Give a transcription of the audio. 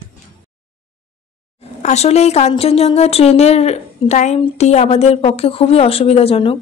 আসলে এই কাঞ্চনজঙ্ঘা ট্রেনের টাইমটি আমাদের পক্ষে খুবই অসুবিধাজনক।